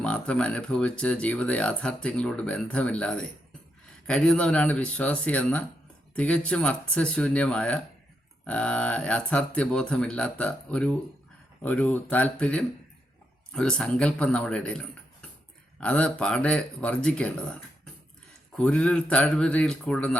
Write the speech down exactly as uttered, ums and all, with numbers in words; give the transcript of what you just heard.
മാത്രം അനുഭവിച്ച് ജീവിത യാഥാർത്ഥ്യങ്ങളോട് ബന്ധമില്ലാതെ കഴിയുന്നവനാണ് വിശ്വാസി എന്ന തികച്ചും അർത്ഥശൂന്യമായ, ആ, യാഥാർത്ഥ്യബോധമില്ലാത്ത ഒരു ഒരു താല്പര്യം, ഒരു സങ്കല്പം നമ്മുടെ ഇടയിലുണ്ട്. അത് പാടെ വർജിക്കേണ്ടതാണ്. കൂരിരുൾ താഴ്വരയിൽ കൂടെ.